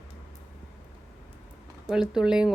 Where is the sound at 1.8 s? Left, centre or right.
Centre.